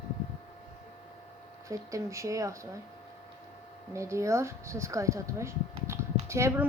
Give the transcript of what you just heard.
Fred'den bir şey yaptı. Ne diyor? Ses kayıt atmış. Table.